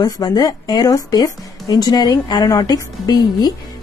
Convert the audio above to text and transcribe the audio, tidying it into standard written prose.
வந்து aerospace engineering aeronautics BE.